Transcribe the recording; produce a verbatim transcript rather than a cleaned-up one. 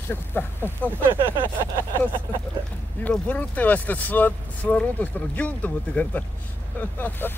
今ブルってまして座、座ろうとしたらギュンと持ってかれた。